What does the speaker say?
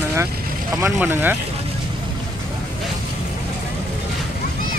பண்ணுங்கள், கமெண்ட் பண்ணுங்கள்.